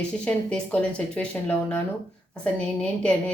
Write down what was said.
Decision తీసుకోలేని సిచ్యువేషన్లో ఉన్నాను. అసలు నేనేంటి అనేది.